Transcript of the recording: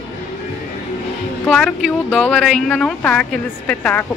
Claro que o dólar ainda não tá aquele espetáculo.